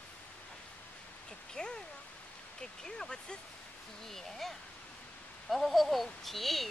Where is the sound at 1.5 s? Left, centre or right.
Centre.